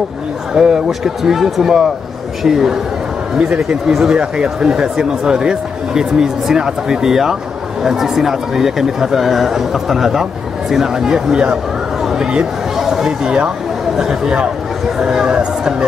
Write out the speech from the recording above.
واش كتميزوا نتوما بشي؟ الميزة اللي كنتميزوا بها خياط الفن الفاسي المنصور إدريس كيتميز بصناعة تقليدية، يعني صناعة تقليدية كمثل هذا القفطان هذا، صناعة 100% باليد تقليدية، داخل فيها الصقل.